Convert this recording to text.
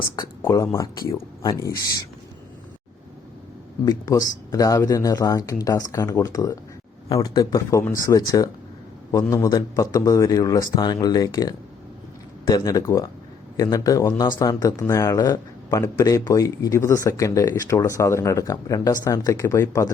Task കുളമാക്കിയോ Aneesh? Big boss രാവിലെ തന്നെ ranking ടാസ്ക്കാണ് കൊടുത്തത്. അവിടുത്തെ പെർഫോമൻസ് വെച്ച് 1 മുതൽ 19 വരെയുള്ള സ്ഥാനങ്ങളിലേക്ക് തിരഞ്ഞെടുക്കുക. എന്നിട്ട് ഒന്നാം സ്ഥാനത്തെത്തുന്നയാൾ പണിപ്പുരയിൽ പോയി 20 സെക്കൻഡ് ഇഷ്ടമുള്ള സാധനങ്ങൾ എടുക്കാം. രണ്ടാം സ്ഥാനത്തേക്ക് പോയി.